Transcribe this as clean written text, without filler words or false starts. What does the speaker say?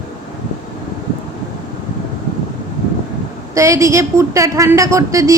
তো এদিকে পুরটা ঠান্ডা করতে দিয়ে।